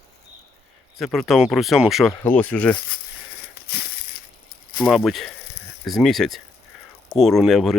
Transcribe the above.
Це при тому при всьому, що лось уже, мабуть, з місяць кору не обгризав.